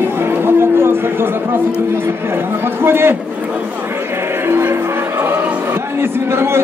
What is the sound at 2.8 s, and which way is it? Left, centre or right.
Speech, right.